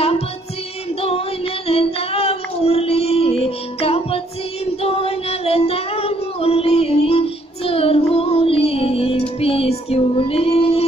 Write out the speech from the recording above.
Capăți-mi doinele tamurli, capăți-mi doinele tamurli, țărvuli pischiuli.